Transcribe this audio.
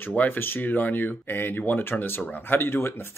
Your wife has cheated on you and you want to turn this around. How do you do it in the